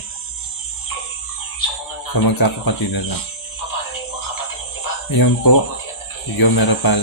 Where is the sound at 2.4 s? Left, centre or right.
Left.